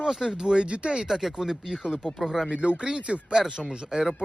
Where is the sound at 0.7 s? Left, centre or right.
Right.